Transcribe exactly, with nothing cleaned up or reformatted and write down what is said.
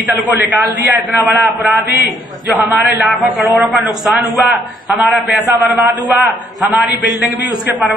शीतल को निकाल दिया। इतना बड़ा अपराधी जो हमारे लाखों करोड़ों का नुकसान हुआ, हमारा पैसा बर्बाद हुआ, हमारी बिल्डिंग भी उसके पर।